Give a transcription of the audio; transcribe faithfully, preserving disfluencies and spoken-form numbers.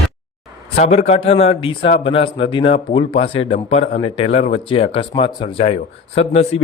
સાબરકાંઠાના ડીસા બનાસ નદીના પુલ પાસે ડમ્પર અને ટેલર વચ્ચે અકસ્માત સર્જાયો. સદનસીબે.